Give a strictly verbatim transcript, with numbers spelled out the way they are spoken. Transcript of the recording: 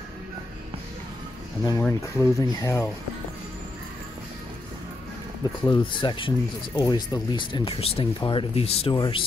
And then we're in clothing hell. The clothes sections is always the least interesting part of these stores.